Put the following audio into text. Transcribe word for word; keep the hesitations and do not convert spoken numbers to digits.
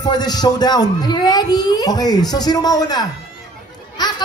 For this showdown. Are you ready? Okay, so sino mauna? Ah,